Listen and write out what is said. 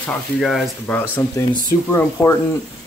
Talk to you guys about something super important.